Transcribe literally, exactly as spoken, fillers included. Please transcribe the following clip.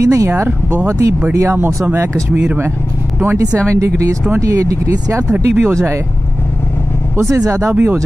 नहीं यार, बहुत ही बढ़िया मौसम है कश्मीर में। सत्ताईस डिग्रीज, अट्ठाईस डिग्रीज, यार तीस भी हो जाए, उससे ज़्यादा भी हो जाए।